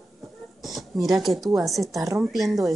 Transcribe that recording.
Mira que tú haces, estás rompiendo.